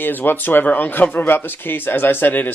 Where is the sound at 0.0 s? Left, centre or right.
Left.